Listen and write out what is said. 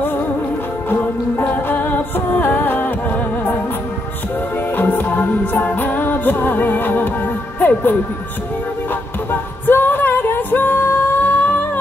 너무나 아파. 벌써 잊었나봐. Hey baby, 떠나가줘.